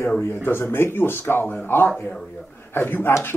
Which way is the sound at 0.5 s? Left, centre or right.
Left.